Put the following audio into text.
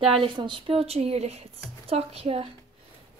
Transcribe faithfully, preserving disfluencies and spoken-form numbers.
Daar ligt dan een speeltje, hier ligt het takje.